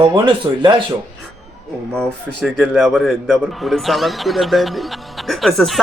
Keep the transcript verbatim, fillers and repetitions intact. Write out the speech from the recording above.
ভবনে চলে আসো। ওমা, অফিসে গেলে আবার হেন্দা আবার পুরো চালান করে দেয়নি। আচ্ছা।